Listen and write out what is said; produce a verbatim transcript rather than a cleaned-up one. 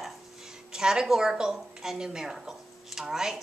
Categorical and numerical, all right?